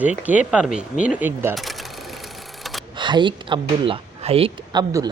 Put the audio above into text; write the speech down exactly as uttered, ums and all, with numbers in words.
কে পারবে? Minu ইকদার। Hike Abdullah, hike Abdullah.